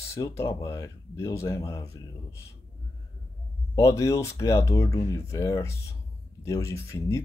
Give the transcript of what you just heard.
Seu trabalho. Deus é maravilhoso. Ó Deus, Criador do universo, Deus de infinita